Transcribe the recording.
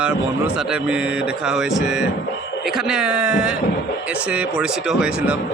বন্ধুর সাথে দেখা হয়েছে, এখানে এসে পরিচিত হয়েছিলাম।